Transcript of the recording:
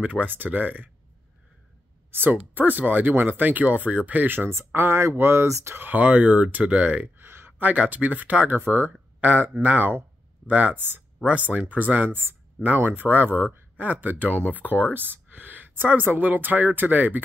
Midwest Today. So first of all, I do want to thank you all for your patience. I was tired today. I got to be the photographer at Now That's Wrestling Presents Now and Forever at the Dome, of course. So I was a little tired today.